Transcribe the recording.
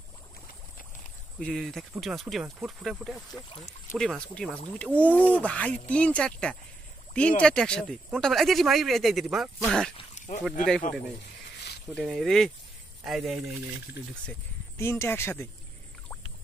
ওই যে দেখ, পুঁটি মাছ, পুঁটি মাছ, ফুট ফুটে ফুটে ফুটে, পুঁটি মাছ, পুঁটি মাছ দুইটা। ও ভাই, তিন চারটা, তিন চারটে একসাথে। কোনটা এই যে মারি, এই যে মার মার, দুটাই ফুটে নেই, ফুটে নেই রে। এই দে, এই দে, এই দে, ঢুকছে তিনটা একসাথে।